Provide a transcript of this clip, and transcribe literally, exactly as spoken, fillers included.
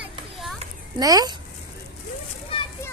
Ne?